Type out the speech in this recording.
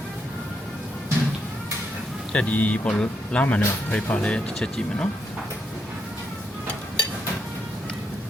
ကဲဒီပေါ်လာမှန်တော့ ဘာတွေပါလဲတစ်ချက်ကြည့်မယ်နော်။